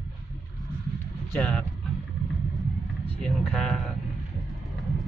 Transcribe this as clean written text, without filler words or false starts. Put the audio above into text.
จาก เชียงคาน